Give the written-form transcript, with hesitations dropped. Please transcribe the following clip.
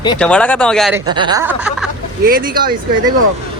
अच्छा, बड़ा खत्म हो गया. अरे. ये दिखाओ इसको, ये देखो.